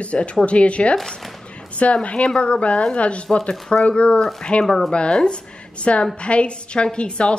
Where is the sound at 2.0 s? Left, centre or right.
Left.